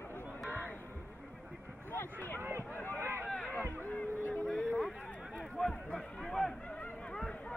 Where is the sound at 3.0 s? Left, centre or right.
Right.